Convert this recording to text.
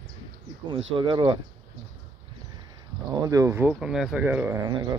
E começou a garoar. Aonde eu vou começa a garoar. É um negócio.